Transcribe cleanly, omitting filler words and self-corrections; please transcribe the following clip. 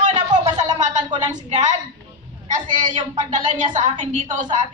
Una po, pasalamatan ko lang si God kasi yung pagdala niya sa akin dito sa ating